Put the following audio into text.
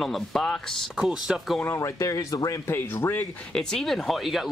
On the box. Cool stuff going on right there. Here's the Rampage rig. It's even hard. You got